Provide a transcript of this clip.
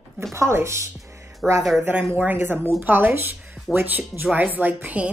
The polish, rather, that I'm wearing is a mood polish, which dries like paint.